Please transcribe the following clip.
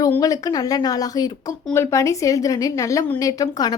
உங்களுக்கு நல்ல நாளாக இருக்கும். உங்கள் பணி செயல்திறனில் நல்ல முன்னேற்றம் காணப்படும்.